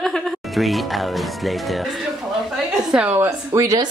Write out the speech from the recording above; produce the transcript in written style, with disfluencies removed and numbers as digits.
3 hours later. So we just